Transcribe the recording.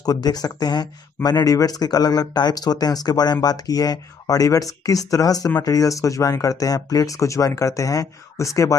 को देख सकते हैं। मैंने रिवेट्स के अलग अलग टाइप्स होते हैं उसके बारे में बात की है और रिवेट्स किस तरह से मटेरियल्स को ज्वाइन करते हैं, प्लेट्स को ज्वाइन करते हैं उसके बारे।